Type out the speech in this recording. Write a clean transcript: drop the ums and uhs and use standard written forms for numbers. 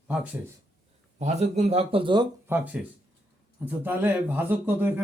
ভাগশেষ। ভাজক গুণ ভাগফল যোগ ভাগশেষ। আচ্ছা, তাহলে ভাজক কত এখানে?